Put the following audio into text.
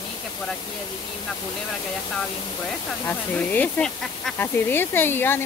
Que por aquí vi una culebra que ya estaba bien gruesa. Así dice, y yo ni